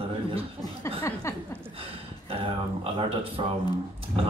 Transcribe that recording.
That out yet. I learned it from an